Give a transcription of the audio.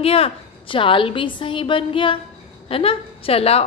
गया, चाल भी सही बन गया, है ना, चला।